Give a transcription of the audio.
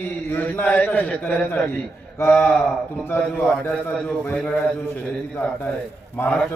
योजना आहे का शेतकऱ्यांसाठी, का तुमचा जो अड्ड्याचा जो बैलगाडा जो शर्यतीचा अड्डा आहे महाराष्ट्र?